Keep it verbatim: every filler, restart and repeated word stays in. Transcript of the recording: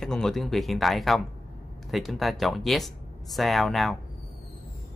Các ngôn ngữ tiếng Việt hiện tại hay không? Thì chúng ta chọn Yes, Sign out now.